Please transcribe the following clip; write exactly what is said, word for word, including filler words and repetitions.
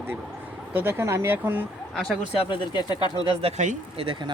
দিব। তো দেখেন, আমি এখন আশা করছি আপনাদেরকে একটা কাঁঠাল গাছ দেখাই। এই দেখেন।